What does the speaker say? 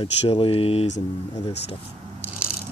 Chilies and other stuff.